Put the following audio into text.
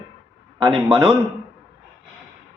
आणि म्हणून.